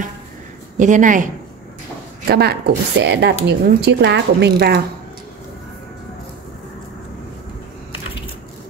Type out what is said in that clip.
Như thế này. Các bạn cũng sẽ đặt những chiếc lá của mình vào.